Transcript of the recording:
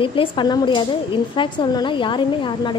Replace பண்ண முடியாது. In fact சொல்லணும்னா யாரையுமே யாருனாலையுமே.